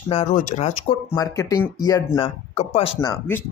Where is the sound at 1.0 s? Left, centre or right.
Centre.